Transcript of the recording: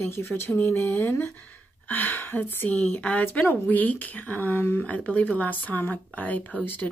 Thank you for tuning in. Let's see. It's been a week. I believe the last time I posted